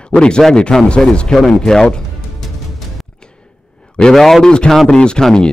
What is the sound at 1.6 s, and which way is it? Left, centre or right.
Speech, centre.